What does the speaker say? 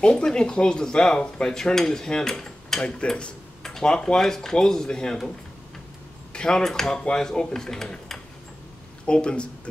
Open and close the valve by turning this handle like this. Clockwise closes the handle, counterclockwise opens the handle, opens the